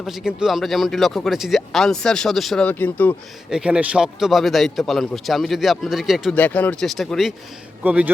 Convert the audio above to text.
পাশাপাশি কিন্তু আমরা যেমনটি লক্ষ্য করেছি যে আনসার সদস্যরাও কিন্তু এখানে শক্তভাবে দায়িত্ব পালন করছে। আমি যদি আপনাদেরকে একটু দেখানোর চেষ্টা করি, কবি।